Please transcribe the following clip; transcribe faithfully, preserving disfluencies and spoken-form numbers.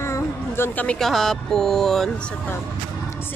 Doon kami kahapon sa top.